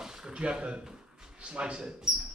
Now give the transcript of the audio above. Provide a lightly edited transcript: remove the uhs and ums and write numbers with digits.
But you have to slice it.